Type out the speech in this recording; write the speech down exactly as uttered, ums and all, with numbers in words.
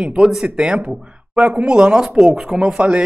Em todo esse tempo, foi acumulando aos poucos, como eu falei.